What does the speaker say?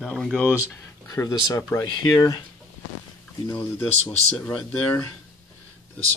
That one goes, curve this up right here. You know that this will sit right there. This